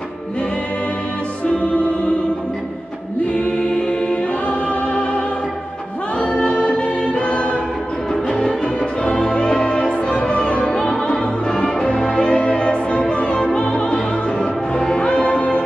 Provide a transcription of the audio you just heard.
Lesu.